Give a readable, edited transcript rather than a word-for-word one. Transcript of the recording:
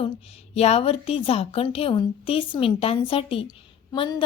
यावरती झाकण ठेवून 30 मिनिटांसाठी मंद.